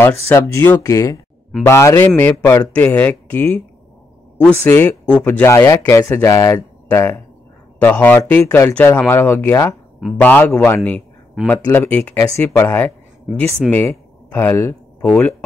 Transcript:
और सब्जियों के बारे में पढ़ते हैं कि उसे उपजाया कैसे जाता है। तो हॉर्टिकल्चर हमारा हो गया बागवानी, मतलब एक ऐसी पढ़ाई जिसमें फल, फूल।